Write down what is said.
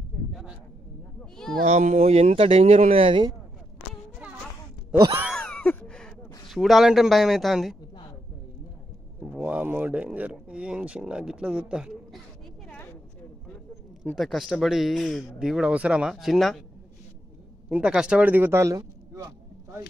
వామ్మో ఎంత డేంజర్ ఉన్నాయి అది, చూడాలంటే భయం అవుతుంది. వామ్మో డేంజర్. ఏం చిన్న గిట్ల చూస్తా, ఇంత కష్టపడి దిగుడు అవసరమా చిన్న? ఇంత కష్టపడి దిగుతాళ్ళు.